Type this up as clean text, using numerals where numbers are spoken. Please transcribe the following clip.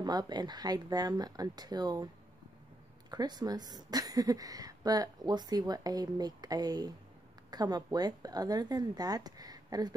Up and hide them until Christmas. But we'll see what I come up with. Other than that, that is